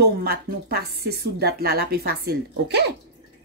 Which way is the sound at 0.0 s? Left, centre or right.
Right.